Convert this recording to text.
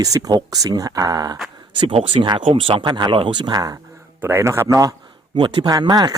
16 สิงหาคม 2565 ตัวใดเนาะครับเนาะงวดที่ผ่านมา